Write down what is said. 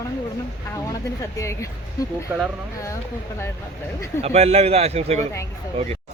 ഓണം കൂടണം, ആ ഓണത്തിന് സദ്യ കഴിക്കണം. പൂക്കളറിണം. പൂക്കളായിരുന്നു. അപ്പൊ എല്ലാവിധ ആശംസകളും. Thank you so okay.